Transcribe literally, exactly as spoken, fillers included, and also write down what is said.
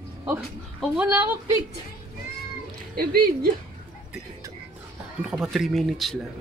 Oh, huwag mo na ako picture. I-video. Ano ka ba? three minutes lang.